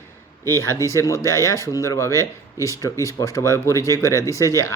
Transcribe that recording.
এই হাদিসের মধ্যে আয়া সুন্দরভাবে স্পষ্টভাবে পরিচয় করে দিছে যে।